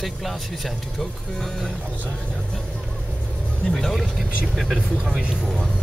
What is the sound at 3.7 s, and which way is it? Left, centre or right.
Speech, centre.